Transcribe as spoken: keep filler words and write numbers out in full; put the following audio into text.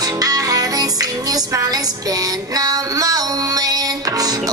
I haven't seen you smile, it's been a moment.